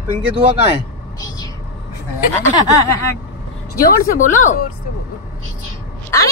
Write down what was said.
पिंकी दुआ कहाँ है? जोर से बोलो। जोर से बोलो। अरे।